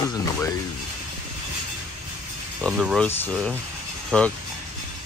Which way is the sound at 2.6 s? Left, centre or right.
Centre.